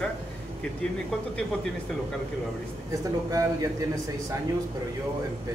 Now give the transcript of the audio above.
Que tiene, ¿cuánto tiempo tiene este local que lo abriste? Este local ya tiene 6 años, pero yo empecé.